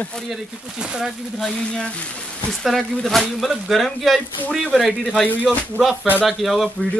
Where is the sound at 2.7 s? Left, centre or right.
Centre.